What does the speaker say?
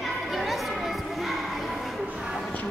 Гимнастику я сегодня не пойду. А почему?